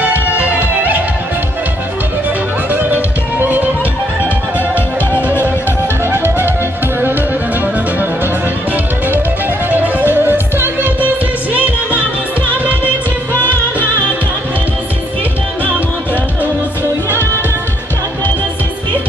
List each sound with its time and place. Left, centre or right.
0.0 s music: right
2.7 s music: right
6.0 s music: right
9.7 s music: right
13.4 s music: left